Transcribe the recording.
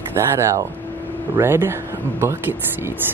Check that out. Red bucket seats.